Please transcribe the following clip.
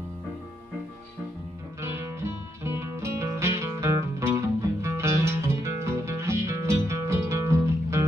(no speech)